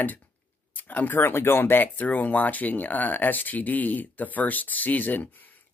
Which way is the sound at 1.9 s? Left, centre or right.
Left.